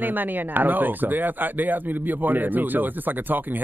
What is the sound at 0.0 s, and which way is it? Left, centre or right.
Speech, right.